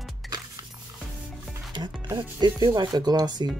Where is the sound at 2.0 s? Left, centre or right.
Centre.